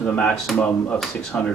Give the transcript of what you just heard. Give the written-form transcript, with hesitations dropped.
To the maximum of 600.